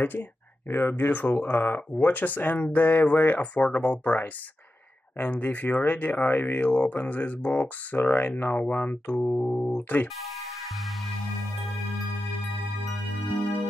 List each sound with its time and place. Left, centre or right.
0.0 s a sound: left
0.8 s speech: left
5.4 s speech: left
9.4 s speech: left
9.7 s speech: left
10.2 s music: centre